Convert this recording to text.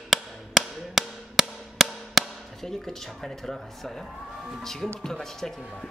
자, 쐐기 끝이 좌판에 들어갔어요. 지금부터가 시작인 거예요.